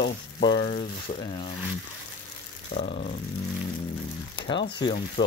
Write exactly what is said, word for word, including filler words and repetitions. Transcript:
Feldspars and um, calcium.